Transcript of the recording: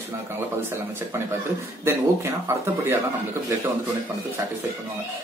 இருக்காங்களா, பல்ஸ் எல்லாமே செக் பண்ணி பார்த்து தென் ஓகேனா அடுத்தபடியாக தான் நம்மளுக்கு பிளட் வந்து டொனேட் பண்ணுறதுக்கு சாட்டிஸ்ஃபை பண்ணுவாங்க.